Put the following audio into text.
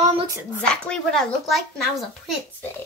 Mom looks exactly what I look like when I was a princess.